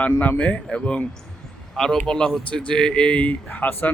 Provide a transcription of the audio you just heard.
নামে। এবং আরও বলা হচ্ছে যে এই হাসান।